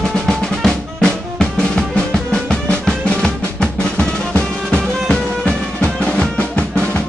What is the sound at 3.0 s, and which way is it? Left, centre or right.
Music, centre.